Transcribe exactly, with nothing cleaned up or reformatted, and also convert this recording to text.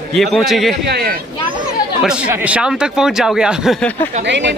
ये पहुंचेंगे पर शाम तक पहुंच जाओगे आप। नहीं नहीं।